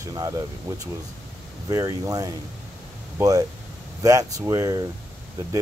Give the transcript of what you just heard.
Out of it, which was very lame. But that's where the